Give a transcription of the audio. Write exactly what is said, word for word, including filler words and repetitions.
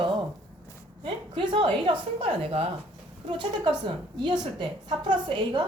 예? 그래서 A라고 쓴 거야, 내가. 그리고 최대값은 이였을 때 사 플러스 A가.